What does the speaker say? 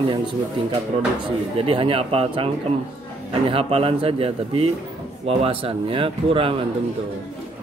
Yang disebut tingkat produksi. Jadi hanya apal cangkem, hanya hafalan saja, tapi wawasannya kurang antum tuh.